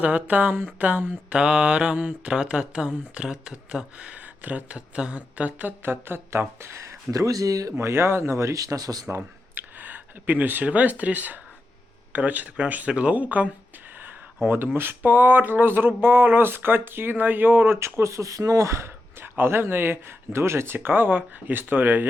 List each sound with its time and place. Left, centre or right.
0.0 s mantra: right
4.7 s speech: centre; by 7.7 s right
7.8 s speech: right
8.5 s speech: right
9.0 s a sound: right
9.7 s a sound: right
10.7 s mantra: right
14.4 s speech: right
17.7 s speech: right
19.2 s speech: right